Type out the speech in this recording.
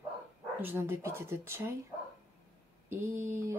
Нужно допить этот чай и